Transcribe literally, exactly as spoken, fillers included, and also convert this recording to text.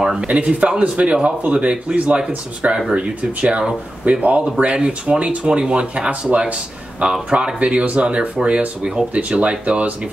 And if you found this video helpful today, please like and subscribe to our YouTube channel. We have all the brand new twenty twenty-one CastleX uh, product videos on there for you, so we hope that you like those. And if